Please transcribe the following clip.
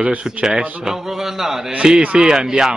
Cosa è successo? Ma dobbiamo proprio andare? Sì, andiamo.